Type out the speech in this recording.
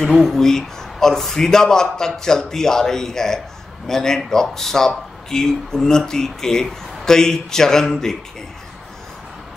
शुरू हुई और फरीदाबाद तक चलती आ रही है। मैंने डॉक्टर साहब की उन्नति के कई चरण देखे हैं।